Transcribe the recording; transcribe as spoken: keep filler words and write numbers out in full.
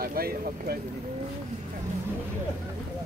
I buy it half price only.